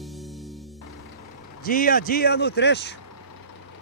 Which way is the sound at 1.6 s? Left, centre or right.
Left.